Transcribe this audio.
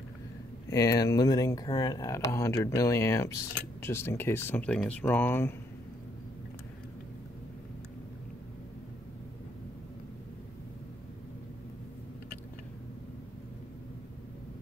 And limiting current at 100 milliamps, just in case something is wrong.